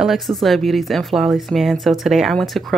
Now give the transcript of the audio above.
Alexis Love Beauties and Flawless Man. So today I went to